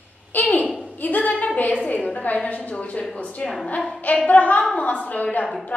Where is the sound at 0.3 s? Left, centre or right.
Left.